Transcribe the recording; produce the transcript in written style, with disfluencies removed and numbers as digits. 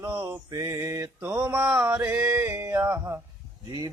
পেয়ে তোমারে আহা।